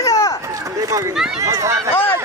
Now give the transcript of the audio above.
Hai,